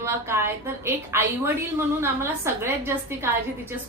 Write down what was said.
किंवा काय, तर एक आई वडील म्हणून आम्हाला सगळ्यात जास्ती काळजी तिच्या.